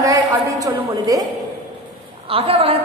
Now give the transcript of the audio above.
அப்படின்னு சொல்லும் பொழுது அகவ.